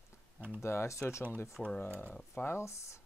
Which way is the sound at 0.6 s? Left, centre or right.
Left.